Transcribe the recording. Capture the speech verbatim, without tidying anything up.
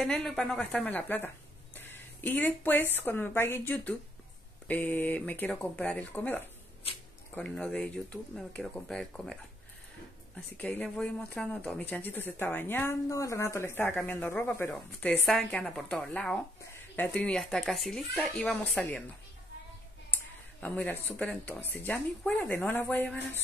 Tenerlo y para no gastarme la plata. Y después, cuando me pague YouTube, eh, me quiero comprar el comedor. Con lo de YouTube me quiero comprar el comedor. Así que ahí les voy mostrando todo. Mi chanchito se está bañando, el Renato le estaba cambiando ropa, pero ustedes saben que anda por todos lados. La Trini ya está casi lista y vamos saliendo. Vamos a ir al súper entonces. Ya mi escuela de no la voy a llevar al